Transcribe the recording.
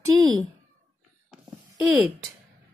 T. 8.